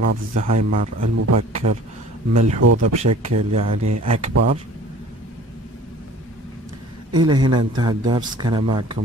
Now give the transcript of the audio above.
الزهايمر المبكر ملحوظة بشكل يعني أكبر. إلى هنا انتهى الدرس، كان معكم.